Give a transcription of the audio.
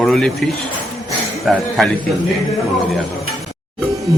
করলি ফিশ, তার থালি তিনটে বলে দেওয়া হলো।